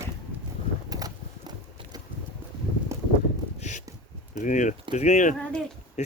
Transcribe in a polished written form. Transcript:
Şşt. Düzgün yürü. Düzgün yürü. Hadi.